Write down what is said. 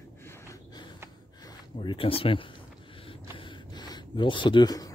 where you can swim. They also do